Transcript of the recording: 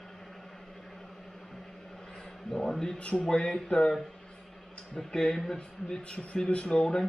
No, I need to wait. The game needs to finish loading.